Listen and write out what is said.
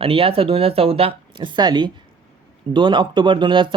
आणि याच 2014 साली 2 ऑक्टोबर 2014.